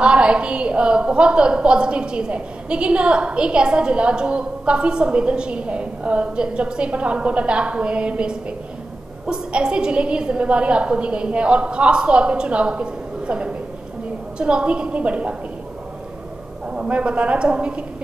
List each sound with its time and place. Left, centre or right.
0.0 s a woman's voice: centre
16.7 s a woman's voice: centre